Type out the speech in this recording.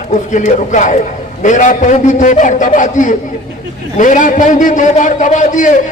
उसके लिए रुका है। मेरा पाँव भी दो बार दबा दिए, मेरा पाँव भी दो बार दबा दिए।